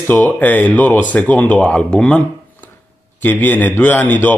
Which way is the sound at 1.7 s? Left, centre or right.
Centre.